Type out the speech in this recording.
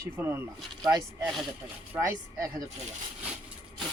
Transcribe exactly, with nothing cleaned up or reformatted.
Chiffon ওড়না, price এক হাজার টাকা, প্রাইস এক হাজার টাকা।